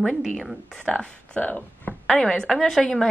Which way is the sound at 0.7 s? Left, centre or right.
Left.